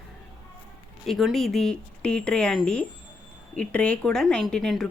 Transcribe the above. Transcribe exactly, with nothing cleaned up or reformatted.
ఇగోండి, ఇది tea tray అండి. ఈ ట్రే కూడా నైంటీ నైన్.